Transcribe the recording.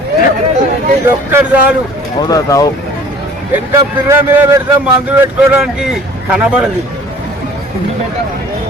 ఇది ఒక్కటి చాలు. అవుదా తావు. వెనక పిర్ర మీద పెడితే మందు పెట్టుకోవడానికి కనబడదు.